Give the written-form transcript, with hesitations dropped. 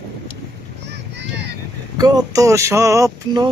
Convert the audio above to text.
কত স্বপ্ন।